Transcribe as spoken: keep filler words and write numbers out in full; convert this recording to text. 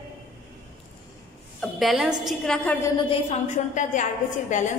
Balance ঠিক রাখার জন্য যে ফাংশনটা, যে আরবিসির ব্যালেন্স।